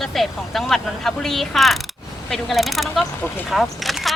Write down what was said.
กษตรของจังหวัดนนทบุรีค่ะ ไปดูกันเลยไหมคะน้องก๊อฟ โอเคครับ ไปค่ะ